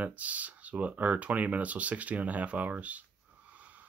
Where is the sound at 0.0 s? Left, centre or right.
Right.